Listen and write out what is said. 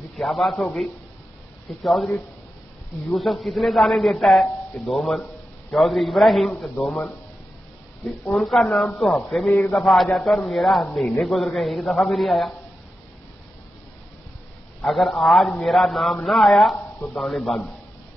क्या बात हो गई कि चौधरी यूसुफ कितने दाने देता है कि 2 मन, चौधरी इब्राहिम के 2 मन। उनका नाम तो हफ्ते में एक दफा आ जाता है और मेरा महीने गुजर गए एक दफा भी नहीं आया। अगर आज मेरा नाम ना आया तो दाने बंद।